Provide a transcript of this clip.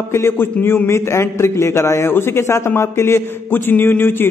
आपके लिए कुछ new myth and trick लेकर आए हैं। उसी के साथ हम आपके लिए कुछ न्यू न्यू cheat.